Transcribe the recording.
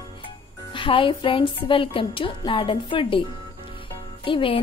Hi friends, welcome to Nadan foodie. ഈ